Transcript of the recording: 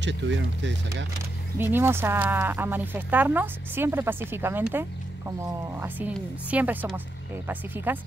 ¿Estuvieron ustedes acá? Vinimos a manifestarnos, siempre pacíficamente, como así siempre somos pacíficas.